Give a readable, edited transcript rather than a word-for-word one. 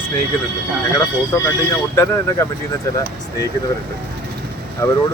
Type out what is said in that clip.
സ്നേഹിക്കുന്നുണ്ട്. ഞങ്ങളുടെ ഫോട്ടോ കണ്ടു കഴിഞ്ഞാൽ ഉടനെ തന്നെ കമന്റ് ചെയ്യുന്ന ചില സ്നേഹിക്കുന്നവരുണ്ട്. അവരോട്.